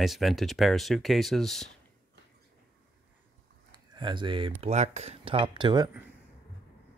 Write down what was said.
Nice vintage pair of suitcases. Has a black top to it.